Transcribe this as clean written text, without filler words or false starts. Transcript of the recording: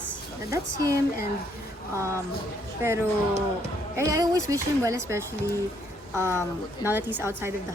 That's him and pero I always wish him well, especially now that he's outside of the